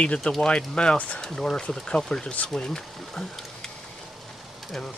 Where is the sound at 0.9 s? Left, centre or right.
Left.